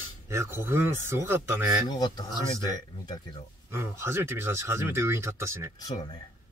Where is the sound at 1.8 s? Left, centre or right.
Centre.